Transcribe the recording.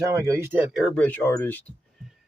Time ago. I used to have airbrush artists.